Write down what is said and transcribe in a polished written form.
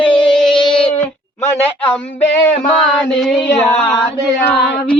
મને અંબે માની યાદ આવી.